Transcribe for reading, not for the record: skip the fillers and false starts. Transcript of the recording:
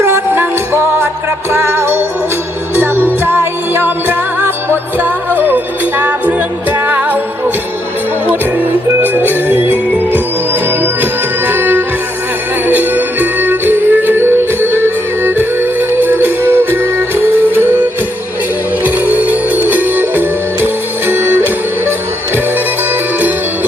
รถนั่งกอดกระเป๋า จำใจยอมรับบทเศร้า ตามเรื่องราวของพุทธ